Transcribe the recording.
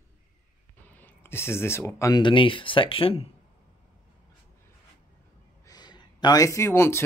This is this sort of underneath section. Now, if you want to